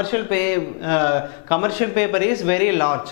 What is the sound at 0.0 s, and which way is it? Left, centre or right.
A woman's voice, centre.